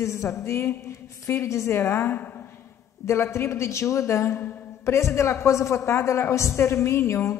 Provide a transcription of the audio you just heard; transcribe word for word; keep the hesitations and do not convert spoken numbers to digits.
Zabdi, filho de Zerá, della tribo de Giuda, prese della cosa votada ao extermínio.